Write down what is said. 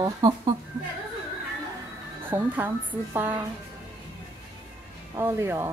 对，都是无糖的。红糖糍粑，奥利奥。